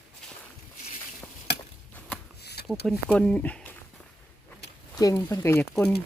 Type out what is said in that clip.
ผู้เพิ่นกล เก่งเพิ่นก็อยากกล